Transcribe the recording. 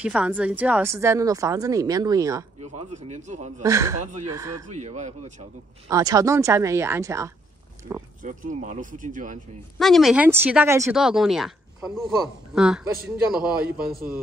皮房子，你最好是在那种房子里面露营啊。有房子肯定住房子，没房子有时候住野外或者桥洞。啊，桥洞下面也安全啊。对，只要住马路附近就安全一点。那你每天骑大概骑多少公里啊？看路况。在新疆的话，一般是。